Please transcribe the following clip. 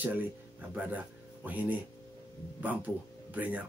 Especially my brother Ohene Bampo Brenya.